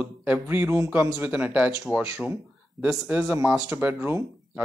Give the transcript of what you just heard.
Every room comes with an attached washroom. This is a master bedroom.